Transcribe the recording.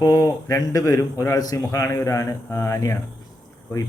അപ്പോൾ രണ്ടുപേരും, ഒരാൾ സിംഹമാണ്, ഒരു ആനയാണ്. അപ്പോൾ ഈ